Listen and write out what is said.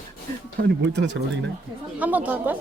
아니 모니터는 잘 어울리긴 해. 한 번 더 할 거야?